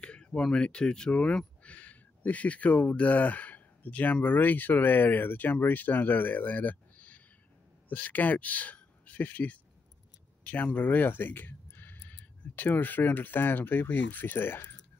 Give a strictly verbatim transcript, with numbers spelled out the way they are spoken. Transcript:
One minute tutorial. This is called uh, the Jamboree sort of area. The Jamboree stones over there. They had a, the Scouts fiftieth Jamboree, I think. Two hundred, three hundred thousand people you can fit here.